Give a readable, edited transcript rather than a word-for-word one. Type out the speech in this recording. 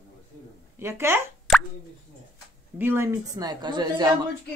Яке? Біле міцне, каже Ну, це Зяма. яблучки.